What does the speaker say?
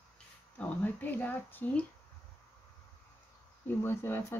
Então, vai pegar aqui e você vai fazer.